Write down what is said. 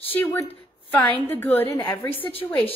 She would find the good in every situation.